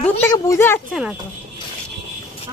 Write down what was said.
দূর থেকে বোঝা যাচ্ছে না তো।